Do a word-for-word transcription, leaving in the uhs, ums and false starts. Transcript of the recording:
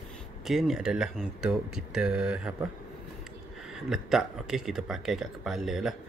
Okey, ni adalah untuk kita apa? Letak, okey, kita pakai kat kepala lah.